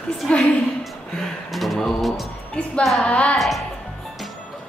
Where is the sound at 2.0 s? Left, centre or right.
Centre.